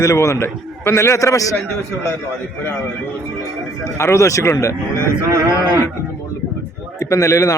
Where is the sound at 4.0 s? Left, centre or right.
Left.